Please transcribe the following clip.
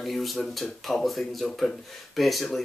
Use them to power things up and basically